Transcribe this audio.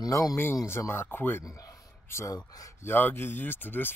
No means am I quitting. So y'all get used to this.